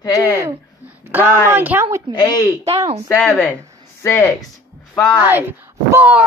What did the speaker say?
10, 2. Come on, count with me. 8, down. 7, 6, 5, 4.